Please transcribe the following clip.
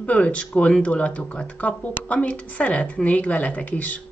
Bölcs gondolatokat kapok, amit szeretnék veletek is.